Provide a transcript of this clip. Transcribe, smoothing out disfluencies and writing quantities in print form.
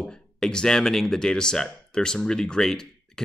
examining the data set. There's some really great